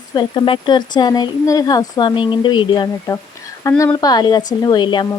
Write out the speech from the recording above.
Welcome back to our channel. ഇന്നൊരു house വാമിങ്ങിന്റെ video ആണ് കേട്ടോ. അന്ന് നമ്മൾ പാല് കാച്ചലിന് പോയില്ലേ, അമ്മ.